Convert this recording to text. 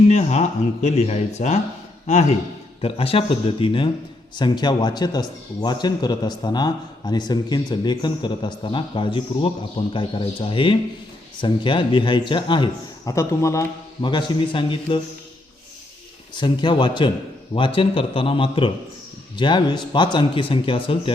हा अंक लिहायचा आहे. तर अशा पद्धतीनं संख्या वाचन करत असताना आणि संख्येचं लेखन करत असताना काळजीपूर्वक आपण काय करायचं आहे? संख्या लिहायच्या आहेत. आता तुम्हाला मगाशी मी सांगितलं, संख्या वाचन करताना मात्र ज्यावेळेस 5 अंकी संख्या असेल त्या.